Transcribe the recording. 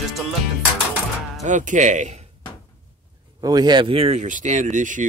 Okay. What we have here is your standard issue.